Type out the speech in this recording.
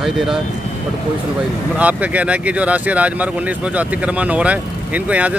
दिखाई दे रहा है, बट कोई सुनवाई नहीं। आपका कहना है कि जो राष्ट्रीय राजमार्ग 19 पर जो अतिक्रमण हो रहा है, इनको यहाँ से।